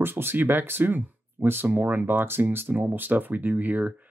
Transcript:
Of course, we'll see you back soon with some more unboxings, the normal stuff we do here.